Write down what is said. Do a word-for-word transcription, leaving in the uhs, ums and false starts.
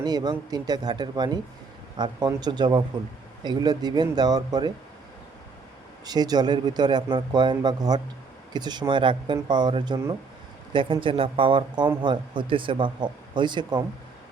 এবং তিনটা ঘাটের পানি আর পঞ্চজবা ফুল, এগুলো দিবেন। দেওয়ার পরে সেই জলের ভিতরে আপনার কয়েন বা ঘট কিছু সময় রাখবেন পাওয়ারের জন্য। দেখেন যে না পাওয়ার কম হয় হইতেছে বা হয়েছে কম।